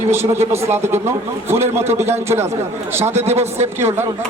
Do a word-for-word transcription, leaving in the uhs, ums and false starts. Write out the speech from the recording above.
পরিবেশনের জন্য, সালাদের জন্য ফুলের মতো ডিজাইন চলে আসবে। সাথে দেবো সেফটি হোল্ডার।